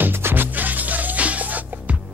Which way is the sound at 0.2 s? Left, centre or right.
Right.